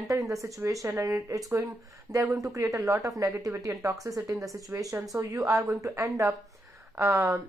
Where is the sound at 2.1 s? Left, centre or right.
Right.